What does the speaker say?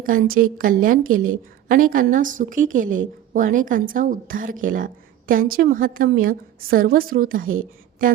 अनेकांचे कल्याण केले, अनेकांना सुखी केले व अनेकांचा उद्धार केला. त्यांचे महात्म्य सर्वश्रुत आहे.